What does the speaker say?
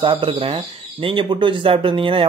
சாப்பிட்ருக்கிறேன். நீங்கள் புட்டு வச்சு சாப்பிட்டு இருந்தீங்கன்னா.